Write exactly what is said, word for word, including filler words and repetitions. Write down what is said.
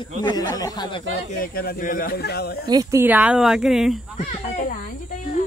Mira, Alejandra, cómo tiene que el animal colgado. Estirado, va a creer.